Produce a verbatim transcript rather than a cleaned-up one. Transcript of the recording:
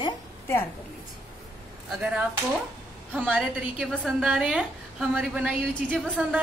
तैयार कर लीजिए। अगर आपको हमारे तरीके पसंद आ रहे हैं, हमारी बनाई हुई चीजें पसंद आ